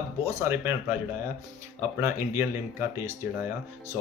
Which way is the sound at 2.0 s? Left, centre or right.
Right.